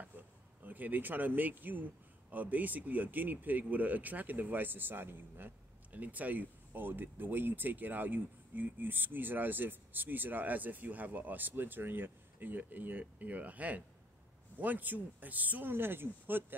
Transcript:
Okay, they trying to make you basically a guinea pig with a tracking device inside of you, man. And they tell you, oh, the way you take it out, you squeeze it out as if you have a splinter in your hand. As soon as you put that